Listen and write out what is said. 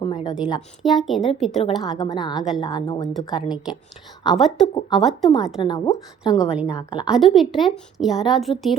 ಮಾಡೋದಿಲ್ಲ. ಯಾಕೆ ಅಂದರೆ ಪಿತೃಗಳ ಆಗಮನ ಆಗಲ್ಲ ಅನ್ನೋ ಒಂದು ಕಾರಣಕ್ಕೆ ಅವತ್ತು ಮಾತ್ರ ನಾವು ರಂಗೋಲಿನ ಹಾಕಲ್ಲ. ಅದು ಬಿಟ್ಟರೆ ಯಾರಾದರೂ.